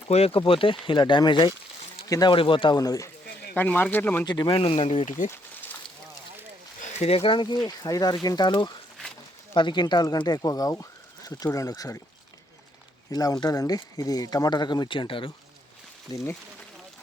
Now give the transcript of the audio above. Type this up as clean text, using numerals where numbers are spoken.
కోయకపోతే ఇలా డ్యామేజ్ అయ్యి కింద పడిపోతూ ఉన్నవి. కానీ మార్కెట్లో మంచి డిమాండ్ ఉందండి వీటికి. ఇది ఎకరానికి 5-6 క్వింటాలు, 10 క్వింటాలు కంటే ఎక్కువ కావు. సో చూడండి ఒకసారి, ఇలా ఉంటుందండి. ఇది టమాటా రకం మిర్చి అంటారు దీన్ని.